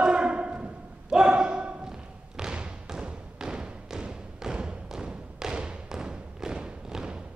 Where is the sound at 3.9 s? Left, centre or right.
Centre.